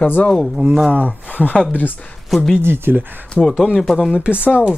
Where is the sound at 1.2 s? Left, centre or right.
Left.